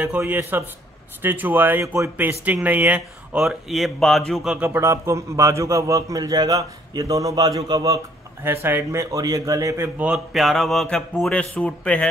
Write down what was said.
देखो ये सब स्टिच हुआ है, ये कोई पेस्टिंग नहीं है। और ये बाजू का कपड़ा आपको बाजू का वर्क मिल जाएगा, ये दोनों बाजू का वर्क है साइड में। और ये गले पे बहुत प्यारा वर्क है, पूरे सूट पे है।